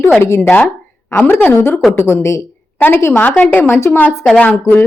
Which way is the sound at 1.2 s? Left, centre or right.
Left.